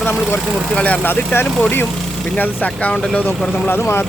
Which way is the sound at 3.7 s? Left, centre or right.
Left.